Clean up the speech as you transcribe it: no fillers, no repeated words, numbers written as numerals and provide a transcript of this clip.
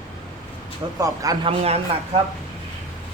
ทดสอบการทำงานหนักครับ